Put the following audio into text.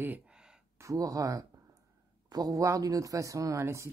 Pour voir d'une autre façon, hein, la situation.